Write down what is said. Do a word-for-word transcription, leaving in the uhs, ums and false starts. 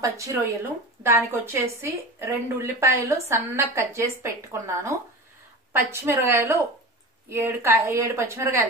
పచ్చి రొయ్యలు, దానికి వచ్చేసి రెండు ఉల్లిపాయలు సన్నగా కట్ చేసి పెట్టుకున్నాను. పచ్చిమిరకాయలు ఏడు కా ఏడు పచ్చిమిరకాయలు.